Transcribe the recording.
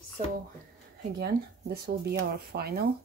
So again, this will be our final.